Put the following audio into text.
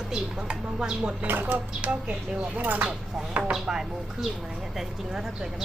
ติบางวันหมดเร็วก็เก็บเร็วอะเมื่อวานหมด2 โมงบ่ายโมงครึ่งอะไรเงี้ยแต่จริงๆแล้วถ้าเกิดจะ